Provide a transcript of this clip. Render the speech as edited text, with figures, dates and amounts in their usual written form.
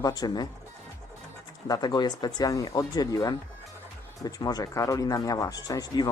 Zobaczymy. Dlatego je specjalnie oddzieliłem. Być może Karolina miała szczęśliwą.